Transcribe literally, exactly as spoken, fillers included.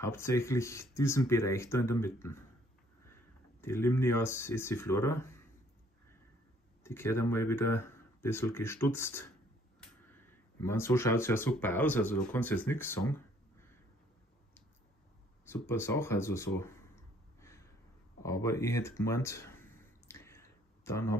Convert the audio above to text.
Hauptsächlich diesen Bereich da in der Mitte. Die Limnias essiflora, die gehört einmal wieder ein bisschen gestutzt. Ich meine, so schaut es ja super aus, also da kannst du jetzt nichts sagen. Super Sache, also so. Aber ich hätte gemeint, dann haben